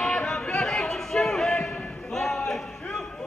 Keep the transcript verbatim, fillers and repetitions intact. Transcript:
You got eight to shoot. Five.